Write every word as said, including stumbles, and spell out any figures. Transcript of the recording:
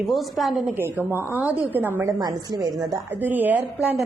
Divorce plant എന്ന് കേൾക്കുമ്പോൾ ആദ്യമൊക്കെ നമ്മുടെ മനസ്സിൽ വരുന്നത് ഇതൊരു എയർ പ്ലാന്റ്.